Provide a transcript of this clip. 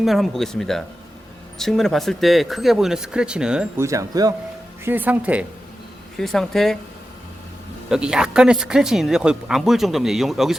측면 한번 보겠습니다. 측면을 봤을 때 크게 보이는 스크래치는 보이지 않고요. 휠 상태 여기 약간의 스크래치 있는데 거의 안 보일 정도입니다. 여기서.